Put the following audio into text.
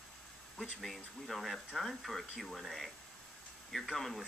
Which means we don't have time for a Q&A. You're coming with.